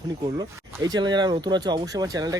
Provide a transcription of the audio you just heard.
করলো। এই চ্যানেলে যারা নতুন আছে অবশ্যই আমার চ্যানেলটা।